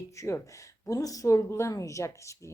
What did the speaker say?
Gerekiyor. Bunu sorgulamayacak hiçbir.